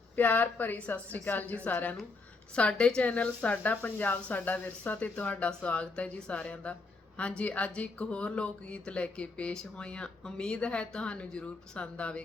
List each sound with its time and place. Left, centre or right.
0.2 s speech: left